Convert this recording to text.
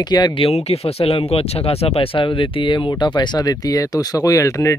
कि यार गेहूं की फसल हमको अच्छा खासा पैसा देती है, मोटा पैसा देती है, तो उसका कोई अल्टरनेट।